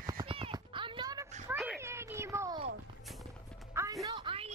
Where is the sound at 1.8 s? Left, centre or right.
Centre.